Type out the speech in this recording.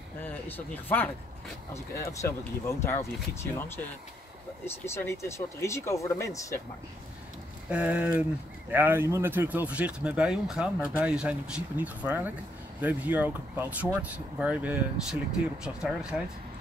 Is dat niet gevaarlijk? Als ik stel dat je woont daar of je fietst hier langs, is er niet een soort risico voor de mens, zeg maar? Ja, je moet natuurlijk wel voorzichtig met bijen omgaan, maar bijen zijn in principe niet gevaarlijk. We hebben hier ook een bepaald soort waar we selecteren op zachtaardigheid.